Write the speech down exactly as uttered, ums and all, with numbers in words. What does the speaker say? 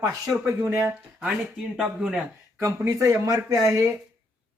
पाचशे रुपये घेऊन या आणि तीन टॉप घेऊन या. कंपनीचं M R P आहे.